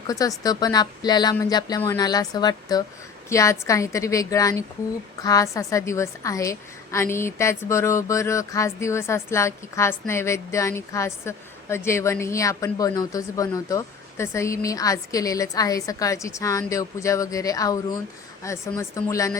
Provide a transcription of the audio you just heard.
असतं, पण आपल्याला म्हणजे आपल्या मनाला असं वाटतं की आज काहीतरी वेगळा आणि खूप खास असा दिवस आहे. आणि त्याचबरोबर खास दिवस असला की खास नैवेद्य आणि खास जेवणही आपण बनवतोच बनवतो. तसंही मी आज केलेलंच आहे. सकाळची छान देवपूजा वगैरे आवरून असं मस्त मुलांना.